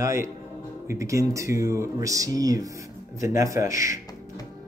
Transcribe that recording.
Night, we begin to receive the nefesh.